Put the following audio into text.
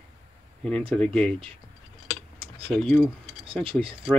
and into the gauge. So you essentially thread